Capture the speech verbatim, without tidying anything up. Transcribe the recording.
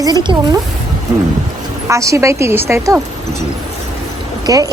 কি অন্য? হুম। আশি বাই তিরিশ, তাই তো? জি। ওকে।